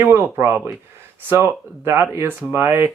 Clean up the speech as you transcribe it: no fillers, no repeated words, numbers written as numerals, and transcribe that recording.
He will probably. So that is my